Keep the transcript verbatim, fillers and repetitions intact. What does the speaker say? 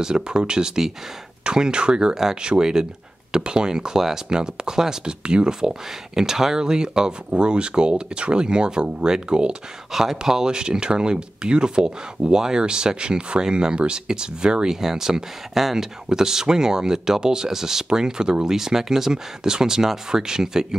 As it approaches the twin trigger actuated deployant clasp. Now the clasp is beautiful, entirely of rose gold. It's really more of a red gold. High polished internally with beautiful wire section frame members. It's very handsome, and with a swing arm that doubles as a spring for the release mechanism. This one's not friction fit. You